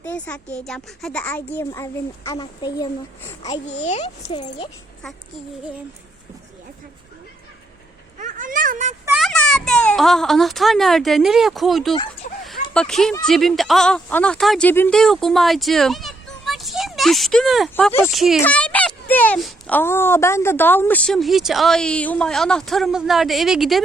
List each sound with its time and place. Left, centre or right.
0.0 s speech: centre
3.4 s speech: left
8.2 s a sound: right
9.0 s a child's voice: centre
12.2 s a sound: left
12.7 s speech: centre